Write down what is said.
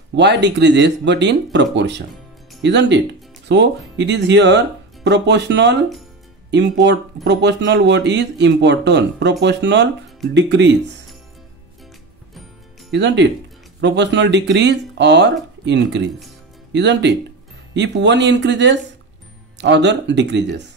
Y decreases, but in proportion, isn't it? So it is here proportional, proportional word is important, proportional decrease, isn't it? Proportional decrease or increase, isn't it? If one increases, other decreases.